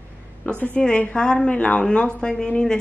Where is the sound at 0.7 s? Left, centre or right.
Left.